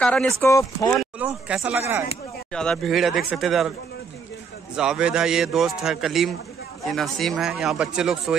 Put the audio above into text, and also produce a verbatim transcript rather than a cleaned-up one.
कारण इसको फोन। बोलो कैसा लग रहा है? ज़्यादा भीड़ है, देख सकते हैं इधर जावेद है, ये दोस्त है कलीम, ये नसीम है, यहाँ बच्चे लोग सोए।